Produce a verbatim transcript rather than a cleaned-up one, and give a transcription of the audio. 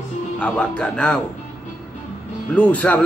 Abacanao. Blues.